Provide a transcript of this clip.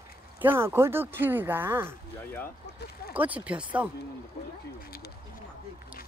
경아, 골드 키위가 야야. 꽃이 폈어.